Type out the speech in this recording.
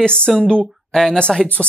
Começando nessa rede social.